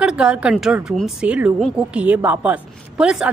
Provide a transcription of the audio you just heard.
कर control room से लोगों को किए वापस। पुलिस।